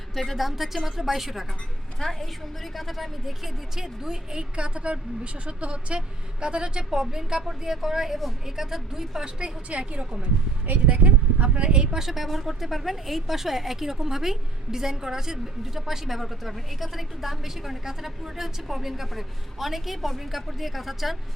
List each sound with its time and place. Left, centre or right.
0.1 s a woman's voice: centre
2.0 s a woman's voice: centre
3.8 s speech: centre
4.5 s a woman's voice: right; by 9.2 s centre
9.6 s a woman's voice: right
10.8 s speech: right
11.9 s a woman's voice: centre